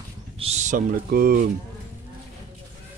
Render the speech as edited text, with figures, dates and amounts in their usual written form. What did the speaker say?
Assalamualaikum.